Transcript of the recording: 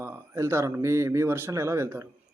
వెళ్తారు? మీ వర్షన్లో ఎలా వెళ్తారు?